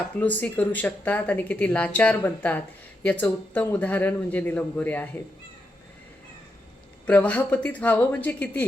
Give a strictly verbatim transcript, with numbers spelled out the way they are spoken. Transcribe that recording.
चापलूसी करू शकतात आणि किती लाचार बनतात याचं उत्तम उदाहरण म्हणजे नीलम गोऱ्हे आहेत. प्रवाहपतीत व्हावं म्हणजे किती?